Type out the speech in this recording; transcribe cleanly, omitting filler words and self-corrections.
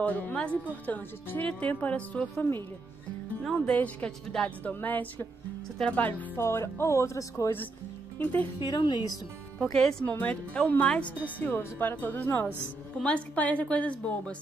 O mais importante, tire tempo para a sua família. Não deixe que atividades domésticas, seu trabalho fora ou outras coisas interfiram nisso, porque esse momento é o mais precioso para todos nós. Por mais que pareça coisas bobas,